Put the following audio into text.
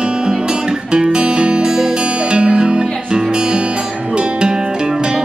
(no speech)